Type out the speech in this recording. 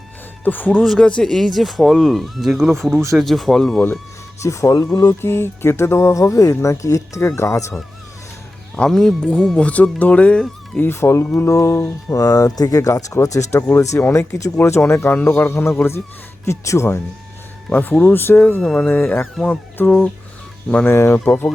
তো ফুরুষ গাছে এই যে ফল, যেগুলো ফুরুষের যে ফল বলে, সেই ফলগুলো কি কেটে দেওয়া হবে নাকি এর থেকে গাছ হয়? আমি বহু বছর ধরে এই ফলগুলো থেকে গাছ করার চেষ্টা করেছি, অনেক কিছু করেছি, অনেক কাণ্ড কারখানা করেছি, কিচ্ছু হয়নি। মানে ফুরুষের মানে একমাত্র মানে।